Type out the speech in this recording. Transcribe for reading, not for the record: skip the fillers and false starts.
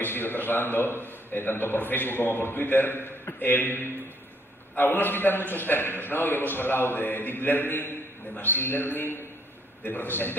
Ido trasladando, tanto por Facebook como por Twitter. Algunos citan muchos términos, ¿no? Hoy hemos hablado de Deep Learning, de Machine Learning, de procesamiento.